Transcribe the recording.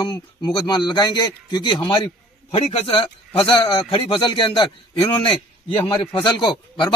हम मुकदमा लगाएंगे, क्योंकि हमारी खड़ी फसल के अंदर इन्होंने ये हमारी फसल को बर्बाद।